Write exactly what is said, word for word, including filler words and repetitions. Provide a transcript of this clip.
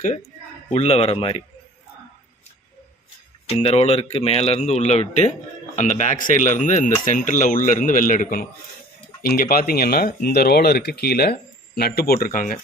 உள்ளே வர மாதிரி இந்த ரோலருக்கு மேலேருந்து உள்ளே விட்டு அந்த பேக் சைட்லேருந்து இந்த சென்டரில் உள்ளேருந்து வெளில எடுக்கணும். இங்கே பார்த்தீங்கன்னா இந்த ரோலருக்கு கீழே நட்டு போட்டிருக்காங்க.